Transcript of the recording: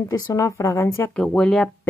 Es una fragancia que huele a